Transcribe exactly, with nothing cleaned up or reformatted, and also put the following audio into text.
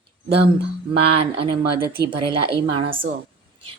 દંભ, માન અને મદથી ભરેલા એ માણસો.